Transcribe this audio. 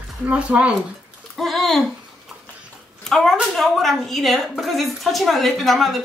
My tongue. I want to know what I'm eating because it's touching my lip and now my lip